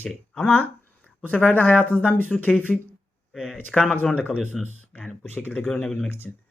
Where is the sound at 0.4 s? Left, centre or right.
Left.